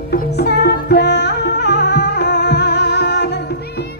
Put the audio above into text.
Sabar.